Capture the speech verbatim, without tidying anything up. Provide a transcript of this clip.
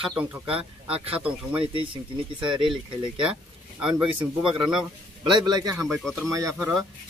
Kha tongthoka a kha tongthokmani tei chwng tini kisa rally khailaikha. Aboni bagwi chwng bubagrano belai belai khe hambai kotorma yapharo.